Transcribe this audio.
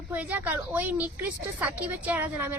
হয়ে যাক, আর ওই নিকৃষ্ট সাকিবের চেহারা যেন আমি।